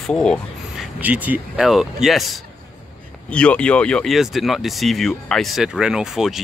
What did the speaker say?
4 GTL. Yes, your ears did not deceive you. I said Renault 4